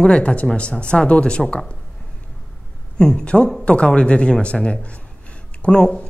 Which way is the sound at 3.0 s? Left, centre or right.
Centre.